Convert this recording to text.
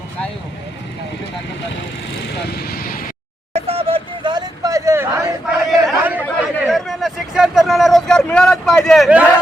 भरती झालीच पाहिजे. तरुणांना शिक्षण, तरुणांना रोजगार मिळालाच पाहिजे.